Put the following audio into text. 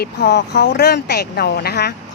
พอเขาเริ่มแตกหน่อนะคะ